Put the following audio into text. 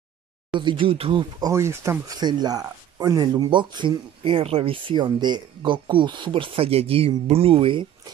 De YouTube, hoy estamos en el unboxing y revisión de Goku Super Saiyajin Blue.